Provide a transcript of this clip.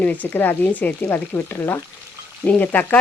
வச்சுக்கிறேன், அதையும் சேர்த்து வதக்கி விட்டுறலாம். நீங்கள் தக்காளி.